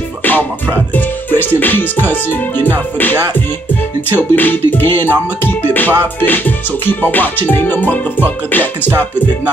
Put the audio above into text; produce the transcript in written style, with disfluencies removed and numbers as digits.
For all my products. Rest in peace, cousin, you're not forgotten. Until we meet again, I'ma keep it poppin'. So keep on watching, ain't no motherfucker that can stop it.